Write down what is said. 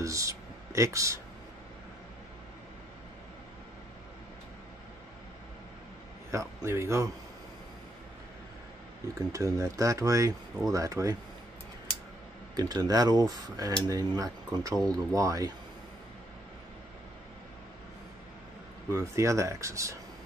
Is X. Yeah, there we go. You can turn that that way or that way. You can turn that off, and then I can control the Y with the other axis.